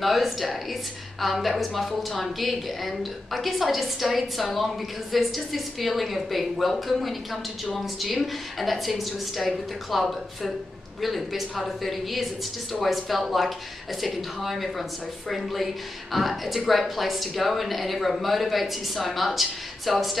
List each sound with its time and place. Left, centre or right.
0.0 s a woman's voice: centre